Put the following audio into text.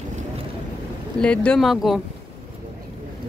Les Deux Magots.